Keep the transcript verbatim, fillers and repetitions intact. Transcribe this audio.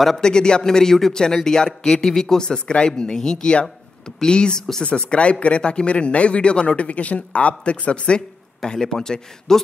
और अब तक यदि आपने मेरे YouTube channel D R K T V को सब्सक्राइब नहीं किया तो प्लीज़ उसे सब्सक्राइब करें ताकि मेरे नए वीडियो का नोटिफिकेशन आप तक सबसे पहले पहुंचे। दोस्तों।